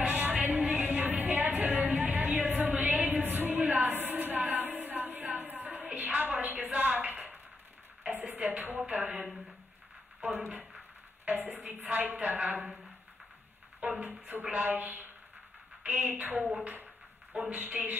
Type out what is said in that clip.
Verständigen Gefährtinnen, die ihr zum Reden zulasst. Ich habe euch gesagt, es ist der Tod darin und es ist die Zeit daran und zugleich geh Tod und steh.